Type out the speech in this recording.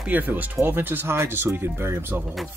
If it was 12 inches high, just so he could bury himself a whole